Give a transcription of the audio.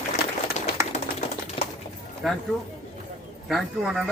Thank you, thank you. One.